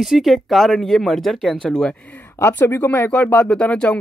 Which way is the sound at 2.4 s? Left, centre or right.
Left.